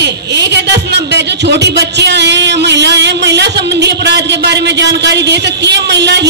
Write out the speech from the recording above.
एक है 1090, जो छोटी बच्चियां हैं या महिला हैं, महिला संबंधी अपराध के बारे में जानकारी दे सकती है, महिला ही।